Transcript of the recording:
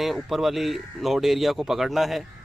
ऊपर वाली node area को पकड़ना है।